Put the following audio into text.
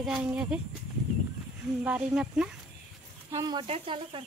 जाएंगे अभी बारी में अपना। हम मोटर चालू कर।